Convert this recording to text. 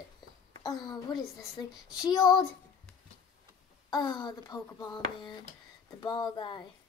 What is this thing? Shield. Oh, the Pokeball man. The ball guy.